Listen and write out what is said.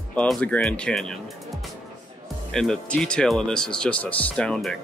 Of the Grand Canyon. And the detail in this is just astounding.